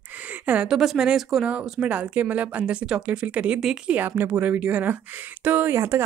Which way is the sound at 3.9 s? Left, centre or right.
Right.